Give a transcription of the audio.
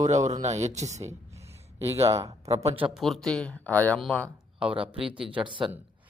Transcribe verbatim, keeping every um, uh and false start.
ಅವರನ್ನು ಹೆಚ್ಚಿಸಿ ಈಗ ಪ್ರಪಂಚ ಪೂರ್ತಿ ಆ ಅಮ್ಮ ಅವರ ಪ್ರೀತಿ ಜಡ್ಸನ್.